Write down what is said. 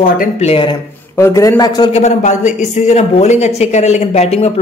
Important player है। और Glenn Maxwell के बारे में बात करें, इस सीजन में बॉलिंग अच्छी कर रहे हैं लेकिन बैटिंग में।